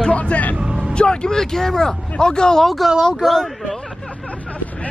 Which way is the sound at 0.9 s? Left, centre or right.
Left.